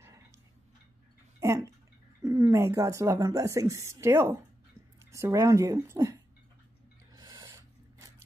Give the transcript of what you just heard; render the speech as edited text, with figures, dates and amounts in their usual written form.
And may God's love and blessings still surround you.